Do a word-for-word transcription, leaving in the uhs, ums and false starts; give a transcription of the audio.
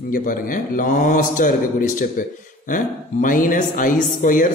இங்கே பாருங்க, லாஸ்ட்டாக இருக்கக்கூடிய step minus i square.